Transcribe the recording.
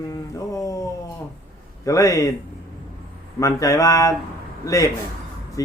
โอ้ ก็เลยมั่นใจว่าเลขเนี่ย